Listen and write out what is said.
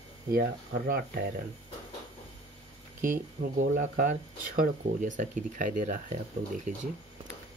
या wrought iron की गोलाकार छड़ को, जैसा कि दिखाई दे रहा है, आप लोग देख लीजिए।